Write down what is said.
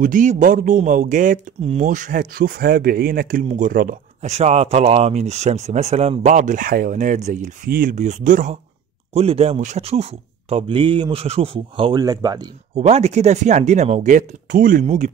ودي برضو موجات مش هتشوفها بعينك المجردة، أشعة طالعة من الشمس مثلا، بعض الحيوانات زي الفيل بيصدرها، كل ده مش هتشوفه. طب ليه مش هشوفه؟ هقول لك بعدين. وبعد كده في عندنا موجات طول الموجي.